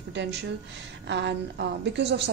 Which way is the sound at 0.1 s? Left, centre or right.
Right.